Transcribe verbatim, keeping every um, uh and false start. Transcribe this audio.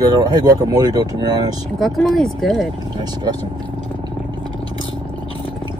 I hate guacamole though, to be honest. Guacamole is good. That's disgusting.